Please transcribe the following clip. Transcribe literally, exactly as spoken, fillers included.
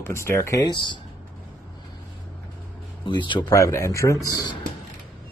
Open staircase leads to a private entrance.